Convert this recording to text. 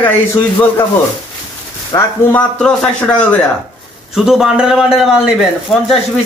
এই সুইচ বল কাপড় রাখবো মাত্র 400 টাকা করে। শুধু বান্ডেলে বান্ডেলে মাল নেবেন, 50 পিস।